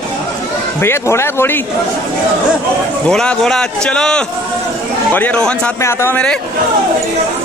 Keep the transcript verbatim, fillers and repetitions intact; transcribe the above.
भैया घोड़ा है, घोड़ी, घोड़ा घोड़ा, चलो। और ये रोहन साथ में आता हुआ मेरे।